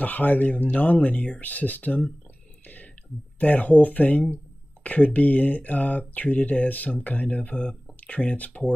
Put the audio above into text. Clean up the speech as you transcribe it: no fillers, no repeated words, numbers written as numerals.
A highly nonlinear system. That whole thing could be treated as some kind of a transport.